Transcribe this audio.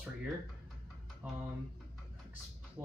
Right here. X.